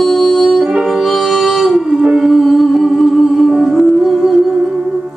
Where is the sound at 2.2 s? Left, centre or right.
Centre.